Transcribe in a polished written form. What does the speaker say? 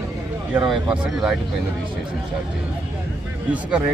20% దాటిపోయింది registration charge. ఇసుక rate.